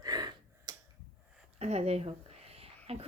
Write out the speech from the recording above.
আচ্ছা যাই হোক।